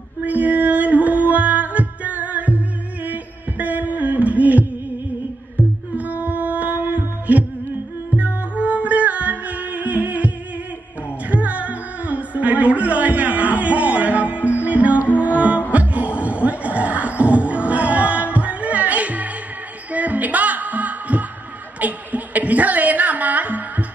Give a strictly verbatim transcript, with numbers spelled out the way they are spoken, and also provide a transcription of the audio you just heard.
มายืนหัวใจ เต้นที มองเห็น น้องราณี ช่างสวย ไอ้หนุนเลยไปหาพ่อเลยครับ ไม่น้อง ไอ้บ้า ไอ้ไอ้ผีทะเลหน้าไม้